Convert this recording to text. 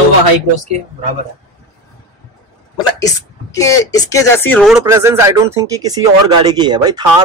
High cross के बराबर है। मतलब इसके जैसी road presence I don't think कि किसी और गाड़ी की है भाई। थार।